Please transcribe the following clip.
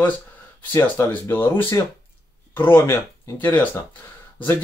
Все остались в Беларуси, кроме, интересно,